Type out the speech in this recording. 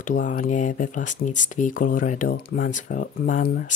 Aktuálně ve vlastnictví Colorado.